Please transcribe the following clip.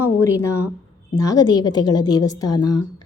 ಊರಿನ ನಾಗದೇವತೆಗಳ ದೇವಸ್ಥಾನ.